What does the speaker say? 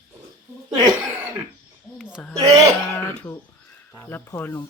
สาธุ รับพรหลวง